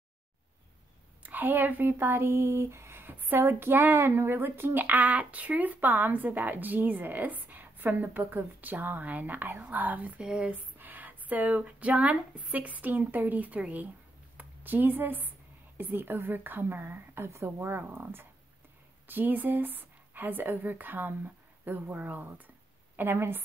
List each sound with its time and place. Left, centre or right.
1.2 s speech: right
10.2 s speech: centre
10.5 s a woman's voice: right
22.9 s speech: right